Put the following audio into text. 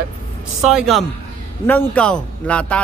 Soi gầm, nâng cầu là ta.